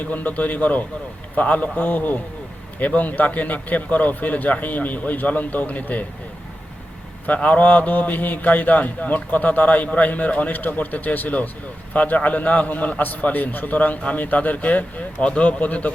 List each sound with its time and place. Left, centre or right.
0.0 s a man's voice: left
7.3 s a man's voice: left